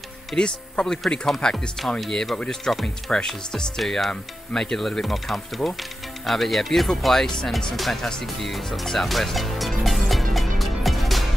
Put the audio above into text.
It is probably pretty compact this time of year, but we're just dropping pressures just to make it a little bit more comfortable. But yeah, beautiful place and some fantastic views of the southwest.